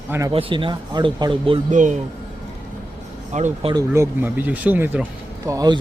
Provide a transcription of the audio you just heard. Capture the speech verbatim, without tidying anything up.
આના પછીના આડું ફાડું બોલ દો, આડું ફાડું વ્લોગમાં. બીજું શું મિત્રો, તો આવજો.